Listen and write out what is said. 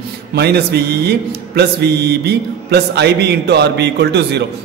Minus VEE plus VEB plus IB into RB equal to 0.